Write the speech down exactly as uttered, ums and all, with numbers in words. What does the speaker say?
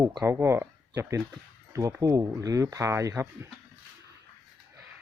ลูกเขาก็จะเป็นตัวผู้หรือพายครับ